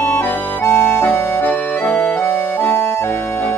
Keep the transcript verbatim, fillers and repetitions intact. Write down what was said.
(no speech)